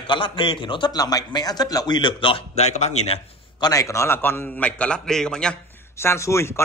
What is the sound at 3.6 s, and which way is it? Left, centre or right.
Speech, left.